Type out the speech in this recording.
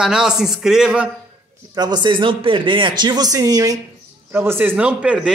Canal, se inscreva para vocês não perderem. Ativa o sininho, hein? Para vocês não perderem.